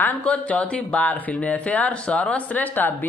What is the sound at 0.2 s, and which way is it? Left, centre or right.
Speech, centre.